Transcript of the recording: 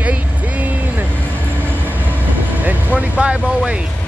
18 and 2508.